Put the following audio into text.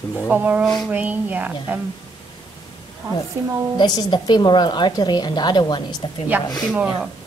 Femoral vein, yeah, and proximal. This is the femoral artery and the other one is the femoral vein. Femoral.